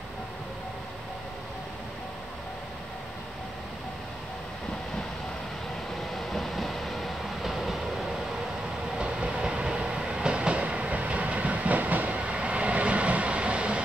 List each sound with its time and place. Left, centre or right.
6.1 s train: centre
8.9 s train: centre